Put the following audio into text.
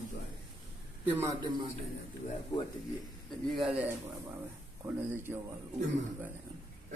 သွားတယ် တင်မတင်မတင် သူကကိုယ်တပြည့်တပြည့်ကလည်းဟိုပါပဲ90ကျော်ပါပဲဥပမာကလည်း။